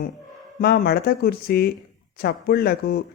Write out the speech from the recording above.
మా మడత కుర్చీ చప్పుళ్లకు.